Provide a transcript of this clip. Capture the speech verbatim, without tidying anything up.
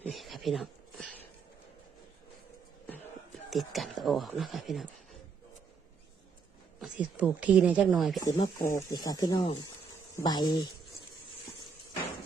นี่ค่ะพี่น้อง ติดกันก็เอาออกนะคะพี่น้อง สิปลูกที่ในจักหน่อยสิมาปลูกนี่ค่ะพี่น้อง ใบ